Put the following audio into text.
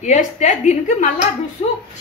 వేస్తే దీనికి మళ్ళా రుసు.